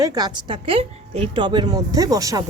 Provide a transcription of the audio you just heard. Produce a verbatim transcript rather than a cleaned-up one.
গাছটাকে এই টবের মধ্যে বসাবো।